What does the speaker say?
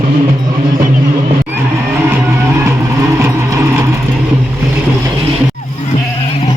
(no speech)